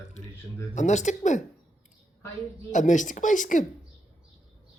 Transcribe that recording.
Anlaştık mı? Hayır değil. Anlaştık mı aşkım?